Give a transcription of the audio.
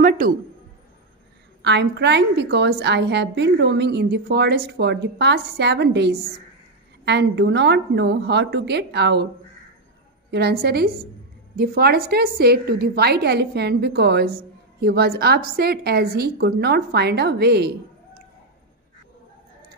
Number 2. I am crying because I have been roaming in the forest for the past 7 days and do not know how to get out. Your answer is, the forester said to the white elephant because he was upset as he could not find a way.